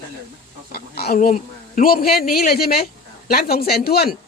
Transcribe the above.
เอารวมแค่นี้เลยใช่ไหม1,200,000ถ้วน